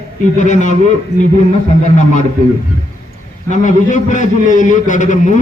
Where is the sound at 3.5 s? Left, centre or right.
Left.